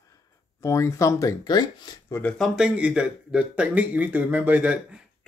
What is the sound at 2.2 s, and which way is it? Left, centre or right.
Speech, left.